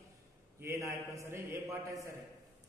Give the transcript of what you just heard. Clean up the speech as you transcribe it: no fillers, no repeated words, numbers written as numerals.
ఏ నాయకుడైనా సరే, ఏ పార్టీ అయినా సరే.